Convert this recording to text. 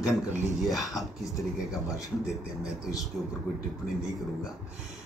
कर लीजिए आप किस तरीके का भाषण देते हैं, मैं तो इसके ऊपर कोई टिप्पणी नहीं करूंगा।